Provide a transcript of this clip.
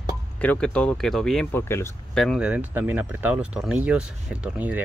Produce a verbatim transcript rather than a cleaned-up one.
Creo que todo quedó bien porque los pernos de adentro también apretados, los tornillos, el tornillo de